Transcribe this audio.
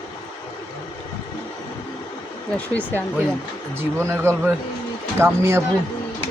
শুইছে ওই আন্টিরা। জীবনের গল্পে কাম্মি আপু।